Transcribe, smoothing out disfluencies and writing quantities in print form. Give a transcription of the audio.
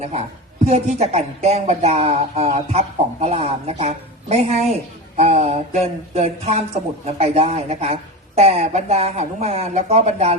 นะคะเพื่อที่จะกลั่นแกล้งบรรดาทัพของพระรามนะคะ ไม่ให้ เดินข้ามสมุทรนั้นไปได้นะคะ แต่บรรดาหนุมานแล้วก็บรรดา